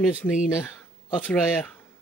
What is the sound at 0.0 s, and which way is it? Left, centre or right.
Speech, centre.